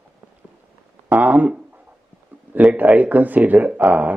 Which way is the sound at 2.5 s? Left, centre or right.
Right.